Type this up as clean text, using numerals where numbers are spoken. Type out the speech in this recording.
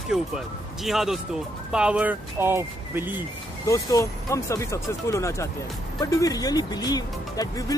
के ऊपर। जी हाँ दोस्तों, power of belief. दोस्तों, हम सभी सक्सेसफुल होना चाहते हैं, but do we really believe that we will